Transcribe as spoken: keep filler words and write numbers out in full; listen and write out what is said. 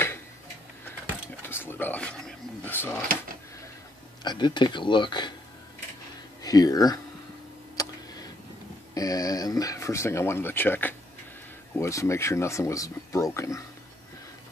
Get this lid off. Let me move this off. I did take a look here, and first thing I wanted to check was to make sure nothing was broken.